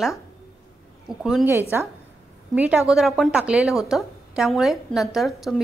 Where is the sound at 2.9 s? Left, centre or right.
Centre.